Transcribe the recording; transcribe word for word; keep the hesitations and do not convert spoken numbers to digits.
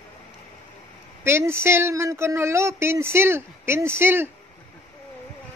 Pencil man kuno lo, pencil, pencil.